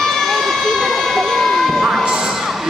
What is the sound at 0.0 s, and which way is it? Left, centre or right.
Emergency vehicle, centre.